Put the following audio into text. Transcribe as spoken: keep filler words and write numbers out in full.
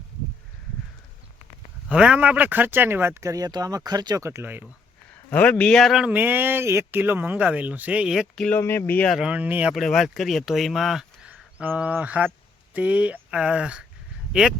હવે આમાં આપણે ખર્ચાની વાત કરીએ તો આમાં ખર્ચો કેટલો આવ્યો? હવે બિયારણ મેં એક કિલો મંગાવેલું છે. એક કિલો મેં બિયારણની આપણે વાત કરીએ તો એમાં સાતથી એક.